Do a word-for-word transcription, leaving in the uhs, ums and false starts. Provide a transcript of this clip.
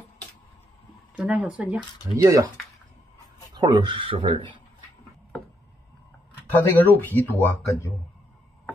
整点小蒜酱。哎呀呀，透溜十分的。它这个肉皮多，跟就。